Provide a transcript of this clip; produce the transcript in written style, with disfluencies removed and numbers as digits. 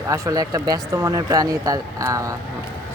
আসলে একটা ব্যস্ত মনের প্রাণী তার।